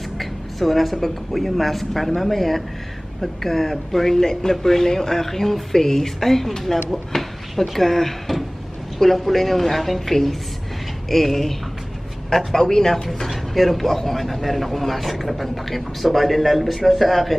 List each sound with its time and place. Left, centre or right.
0.2 s a sound: centre
1.0 s a man's voice: centre
12.5 s speech: centre
13.3 s a man's voice: centre